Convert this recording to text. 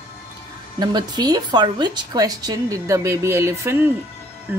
Number 3, for which question did the baby elephant